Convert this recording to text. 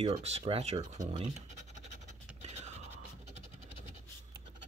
York Scratcher coin.